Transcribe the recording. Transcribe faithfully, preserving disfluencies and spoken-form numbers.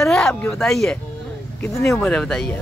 है आपकी, बताइए कितनी उम्र है बताइए।